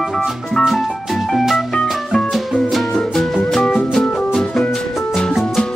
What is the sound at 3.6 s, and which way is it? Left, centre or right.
Music, left.